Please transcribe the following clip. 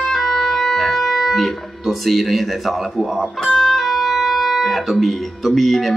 นะดีดตัว C ตรงนี้สาย2แล้ว pull off ไปหาตัว B ตัว B เนี่ย